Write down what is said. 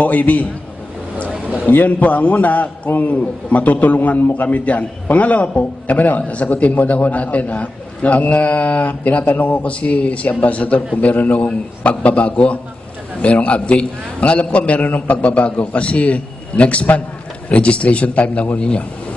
OAB. Yan po ang una, kung matutulungan mo kami diyan. Pangalawa po, Tama na, sasagutin mo na ho natin ha. Ang tinatanong ko kasi si Ambassador kung meron ng pagbabago, merong update. Ang alam ko meron ng pagbabago kasi next month, registration time na ho ninyo.